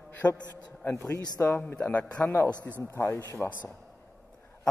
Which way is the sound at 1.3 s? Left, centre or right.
Left.